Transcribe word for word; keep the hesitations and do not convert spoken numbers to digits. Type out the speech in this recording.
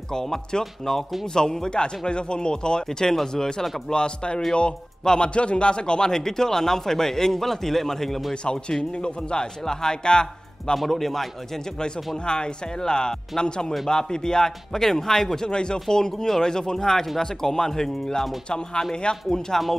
Có mặt trước nó cũng giống với cả chiếc Razer Phone một thôi. Phía trên và dưới sẽ là cặp loa stereo. Và mặt trước chúng ta sẽ có màn hình kích thước là năm phẩy bảy inch, vẫn là tỷ lệ màn hình là mười sáu chín, nhưng độ phân giải sẽ là hai K. Và một độ điểm ảnh ở trên chiếc Razer Phone hai sẽ là năm trăm mười ba pê pê i. Và cái điểm hay của chiếc Razer Phone cũng như là Razer Phone hai, chúng ta sẽ có màn hình là một trăm hai mươi héc Ultra.